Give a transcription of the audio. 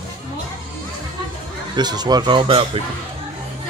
This is what it's all about, people.